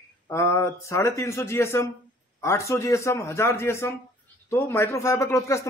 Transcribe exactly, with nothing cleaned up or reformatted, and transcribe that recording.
साढ़े तीन सौ G S M, आठ सौ G S M, हजार G S M, तो माइक्रोफाइबर क्लॉथ का।